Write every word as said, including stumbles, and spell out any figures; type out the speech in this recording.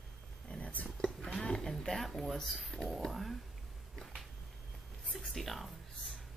And that's that, and that was for sixty dollars.